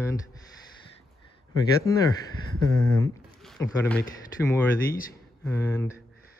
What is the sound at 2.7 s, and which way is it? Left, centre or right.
Speech, centre.